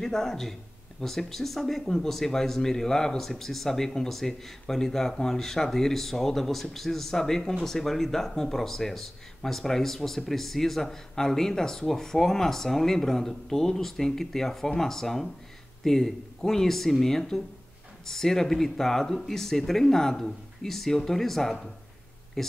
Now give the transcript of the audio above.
Atividade. Você precisa saber como você vai esmerilar, você precisa saber como você vai lidar com a lixadeira e solda, você precisa saber como você vai lidar com o processo. Mas para isso você precisa, além da sua formação, lembrando, todos têm que ter a formação, ter conhecimento, ser habilitado e ser treinado e ser autorizado.